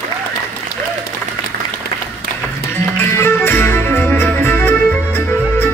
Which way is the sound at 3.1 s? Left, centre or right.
Left.